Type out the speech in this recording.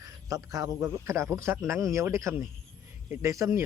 สับขาผมก็ขนาดผมสักหนังเหนียวได้ครับนี่ ได้ซ้ำนี่